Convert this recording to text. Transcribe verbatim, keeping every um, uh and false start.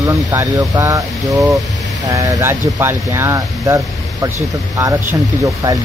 आंदोलनकारियों का जो राज्यपाल के यहाँ दस प्रतिशत आरक्षण की जो फाइल।